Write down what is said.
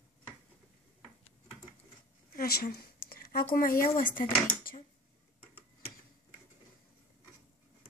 Așa. Acum iau asta de aici.